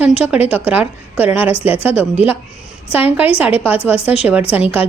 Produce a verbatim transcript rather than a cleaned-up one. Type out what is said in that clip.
वरिष्ठांच्याकडे तक्रार करणार असल्याचा दम दिला. सायंकाळी साडेपाच वाजता शेवटचा निकाल.